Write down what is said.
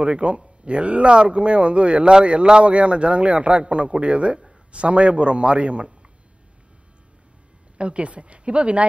வரைக்கும் எல்லாருக்குமே வந்து எல்லா வகையான ஜனங்களையும் அட்ராக்ட் பண்ணக்கூடியது சமயபுரம் மாரியம்மன். ஓகே சார், இப்போ விநாயகர்.